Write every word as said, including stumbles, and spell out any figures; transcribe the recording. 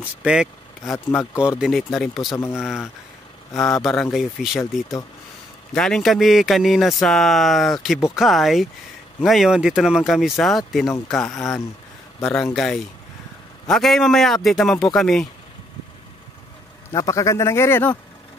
Inspect at mag-coordinate na rin po sa mga uh, barangay official dito. Galing kami kanina sa Kibukay, ngayon dito naman kami sa Tinongkaan Barangay. Okay, mamaya update naman po kami. Napakaganda ng area, no?